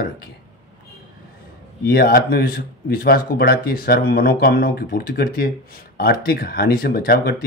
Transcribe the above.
रखिए। ये आत्मविश्वास को बढ़ाती है, सर्व मनोकामनाओं की पूर्ति करती है, आर्थिक हानि से बचाव करती।